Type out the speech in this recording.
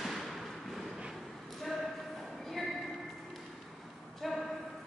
Jump. Here. Jump.